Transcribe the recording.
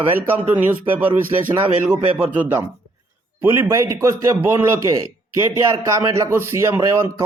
Welcome to news paper విశ్లేషణ. వెలుగు paper చూద్దాం. పులి బయటికొస్తే బోన్లోకే, కేటీఆర్ కామెంట్లకు సీఎం రేవంత్.